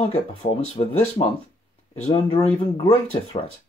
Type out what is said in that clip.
Target performance for this month is under even greater threat.